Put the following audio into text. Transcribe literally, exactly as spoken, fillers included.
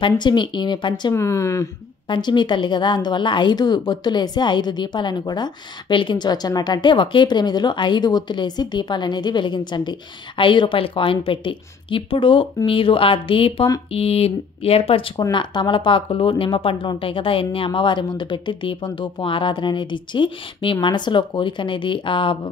పంచమి, ఈమె పంచం పంచమి తల్లి కదా, అందువల్ల ఐదు ఒత్తులేసి ఐదు దీపాలను కూడా వెలిగించవచ్చు అనమాట. అంటే ఒకే ప్రమిదలో ఐదు ఒత్తులేసి దీపాలు అనేది వెలిగించండి, ఐదు రూపాయల కాయిన్ పెట్టి. ఇప్పుడు మీరు ఆ దీపం ఈ ఏర్పరచుకున్న తమలపాకులు నిమ్మ పండ్లు ఉంటాయి కదా, అవన్నీ అమ్మవారి ముందు పెట్టి దీపం ధూపం ఆరాధన అనేది ఇచ్చి మీ మనసులో కోరిక అనేది ఆ